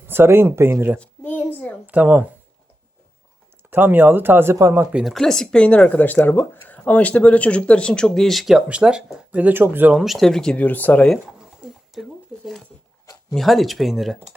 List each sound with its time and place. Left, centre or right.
0.0 s speech: right
0.9 s a sound: centre
1.9 s speech: centre
3.7 s speech: right
5.0 s speech: centre; by 9.9 s right
9.9 s speech: centre
10.6 s speech: left
11.6 s a sound: centre
13.3 s speech: centre